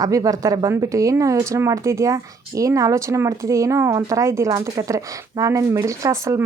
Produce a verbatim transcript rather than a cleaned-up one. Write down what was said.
ಅಭಿ ಬರ್ತಾರೆ. ಬಂದುಬಿಟ್ಟು ಏನು ಯೋಚನೆ ಮಾಡ್ತಿದ್ಯಾ, ಏನು ಆಲೋಚನೆ ಮಾಡ್ತಿದ್ಯಾ, ಏನೋ ಒಂಥರ ಇದ್ದಿಲ್ಲ ಅಂತ ಕೇಳ್ತಾರೆ. ನಾನೇನು ಮಿಡಲ್ ಕ್ಲಾಸಲ್ಲಿ.